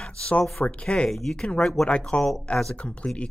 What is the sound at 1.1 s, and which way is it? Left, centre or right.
Speech, centre.